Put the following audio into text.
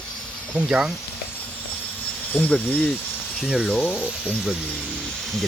공장 옹벽이 균열로 옹벽이.